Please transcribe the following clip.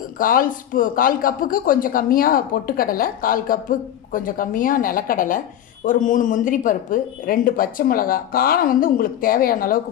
கால் கப்புக்கு கொஞ்சம் கம்மியாக பொட்டுக்கடலை, கால் கப்பு கொஞ்சம் கம்மியாக நிலக்கடலை, ஒரு 3 முந்திரி பருப்பு, 2 பச்சை மிளகா. காரம் வந்து உங்களுக்கு தேவையான அளவுக்கு.